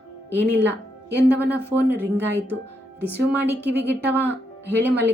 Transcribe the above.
ಏನಿಲ್ಲ ಎಂದವನ phone ರಿಂಗಾಯಿತು. Receive ಮಾಡಿ ಕಿವಿಗಿಟ್ಟವ, ಹೇಳಿ.